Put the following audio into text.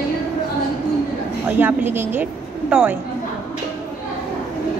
और यहाँ पे लिखेंगे टॉय।